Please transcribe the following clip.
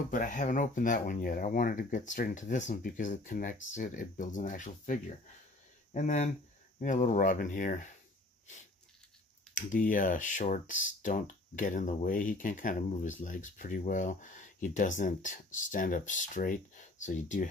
But I haven't opened that one yet. I wanted to get straight into this one because it connects it, it builds an actual figure. And then we got a little Robin here. The shorts don't get in the way. He can kind of move his legs pretty well. He doesn't stand up straight, so you do